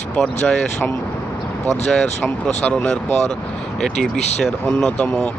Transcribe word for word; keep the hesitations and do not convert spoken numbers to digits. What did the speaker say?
পর্যায়ে পর্যায়ের সম্প্রসারণের পর এটি বিশ্বের অন্যতম।